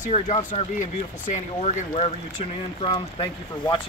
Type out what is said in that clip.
Here at Johnson RV in beautiful Sandy, Oregon, wherever you're tuning in from. Thank you for watching.